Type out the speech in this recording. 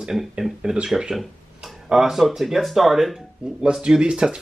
In the description. So to get started, let's do these tests.